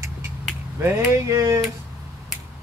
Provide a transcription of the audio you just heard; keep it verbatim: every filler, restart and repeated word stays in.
Vegas.